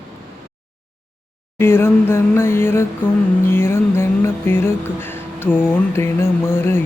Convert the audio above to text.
பிறந்தென்ன இறக்கும் இறந்தென்ன பிறக்கும் தோன்றின.